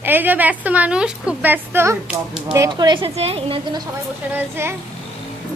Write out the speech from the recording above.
এই যে ব্যস্ত মানুষ, খুব ব্যস্ত, লেট করে এসেছে, এনার জন্য সবাই বসে রয়েছে।